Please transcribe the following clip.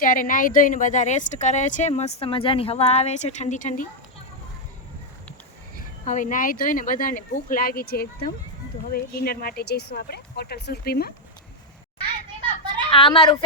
ત્યારે નાહી ધોઈને બધા રેસ્ટ કરે છે. મસ્ત મજાની હવા આવે છે ઠંડી ઠંડી. હવે નાહી ધોઈને બધાને ભૂખ લાગી છે એકદમ, તો હવે ડિનર માટે જઈશું આપણે હોટલ સુરભીમાં. આ અમારું.